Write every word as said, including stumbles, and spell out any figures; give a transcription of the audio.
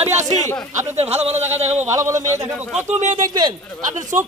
আমি আছি, আপনাদের ভালো ভালো জায়গা দেখাবো, ভালো ভালো মেয়ে দেখাবো। কত মেয়ে দেখবেন, আপনার চোখ।